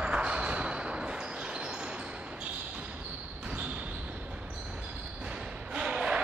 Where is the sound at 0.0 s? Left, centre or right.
Right.